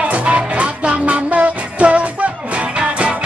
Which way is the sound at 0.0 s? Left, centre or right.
Right.